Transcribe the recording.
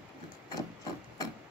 (no speech)